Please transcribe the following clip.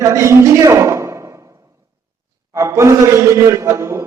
आधी इंजिनियर व्हावं. आपण जर इंजिनियर झालो.